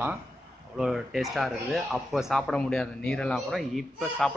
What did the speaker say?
அவ்வளோ டேஸ்ட்டாக இருக்குது. அப்போ சாப்பிட முடியாத நீரெல்லாம் கூட இப்போ சாப்பிட.